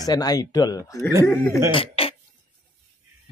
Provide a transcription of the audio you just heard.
SN Idol.